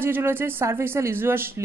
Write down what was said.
আজকে চলে হচ্ছে Surf Excel easy wash.